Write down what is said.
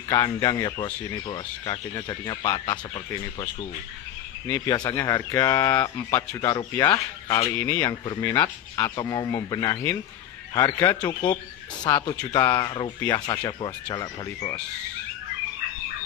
Kandang ya bos ini bos, kakinya jadinya patah seperti ini bosku. Ini biasanya harga 4 juta rupiah. Kali ini yang berminat atau mau membenahin, harga cukup 1 juta rupiah saja bos, jalak Bali bos.